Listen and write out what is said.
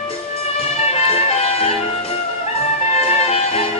(no speech)